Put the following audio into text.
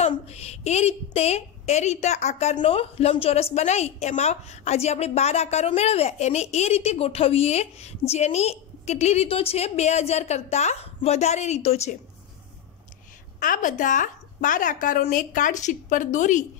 એ રીતે આકારનો લંબચોરસ બનાવી એમાં આજે આપણે 12 આકારો મેળવ્યા એને એ રીતે ગોઠવીએ જેની કેટલી રીતો છે? 2000 કરતાં વધારે રીતો છે. આ બધા 12 આકારોને કાર્ડ શીટ પર દોરી.